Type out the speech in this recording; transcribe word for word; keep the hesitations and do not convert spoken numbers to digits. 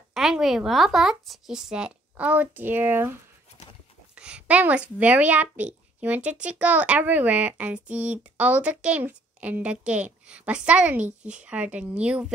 Angry robots, he said. Oh dear. Ben was very happy. He wanted to go everywhere and see all the games in the game. But suddenly he heard a new.